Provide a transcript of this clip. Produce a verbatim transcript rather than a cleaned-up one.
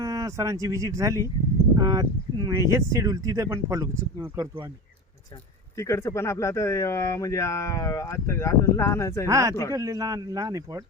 सरांची व्हिजिट झाली, अं, हेच शेड्यूल तिथे पण फॉलो करतो आम्ही. अच्छा, तिकडचं पण आपलं आता अं, म्हणजे अं, आता अजून लहानच आहे ना plot? हा तिकडले लहान लहान आहे पॉट.